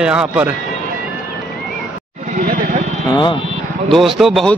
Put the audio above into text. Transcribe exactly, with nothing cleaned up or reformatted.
यहाँ पर। हाँ दोस्तों बहुत।